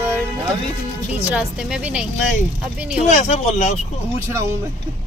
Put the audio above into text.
मतलब बीच रास्ते में भी नहीं। नहीं। अभी नहीं। क्यों ऐसा बोल रहा है उसको? पूछ रहा हूँ मैं।